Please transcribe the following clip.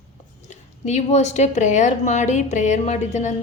ನೀವು ಅಷ್ಟೇ ಪ್ರೇಯರ್ ಮಾಡಿ, ಪ್ರೇಯರ್ ಮಾಡಿದ ನಂತರ.